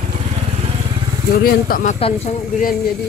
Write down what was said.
Durian tak makan sangat durian jadi.